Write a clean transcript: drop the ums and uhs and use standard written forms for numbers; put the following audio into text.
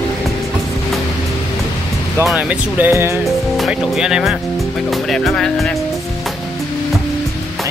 Con này Mitsude mấy trụi anh em ha, mấy trụi đẹp lắm anh em.